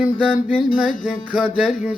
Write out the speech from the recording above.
Bilmedi kader.